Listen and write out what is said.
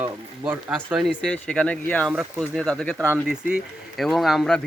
আশ্রয় নিছে, সেখানে গিয়ে আমরা খোঁজ নিয়ে তাদেরকে ত্রাণ দিছি এবং আমরা।